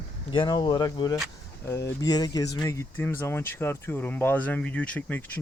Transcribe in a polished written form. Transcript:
Genel olarak böyle bir yere gezmeye gittiğim zaman çıkartıyorum. Bazen video çekmek için.